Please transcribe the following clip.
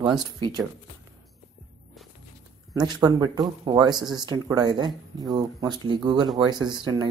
Advanced feature. Next ಬಂದುಬಿಟ್ಟು voice assistant ಕೂಡ ಇದೆ. ನೀವು mostly Google voice ಅಸಿಸ್ಟೆಂಟ್ನ.